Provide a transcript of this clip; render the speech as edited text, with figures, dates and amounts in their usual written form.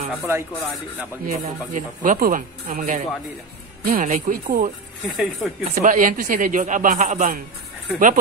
Tak apalah, ikutlah adik nak bagi berapa, bagi berapa. Berapa bang? Abang Ikut adik lah. Janganlah ikut-ikut. Sebab yang tu saya dah jual kat abang, hak abang. Berapa?